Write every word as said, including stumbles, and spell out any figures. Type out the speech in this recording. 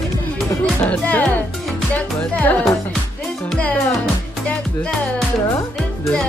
ଦୁଷ୍ଟ, ଚକ, ଦୁଷ୍ଟ, ଚକ, ଦୁଷ୍ଟ।